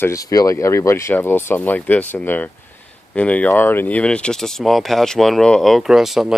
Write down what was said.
I just feel like everybody should have a little something like this in their yard, and even if it's just a small patch, one row of okra, something.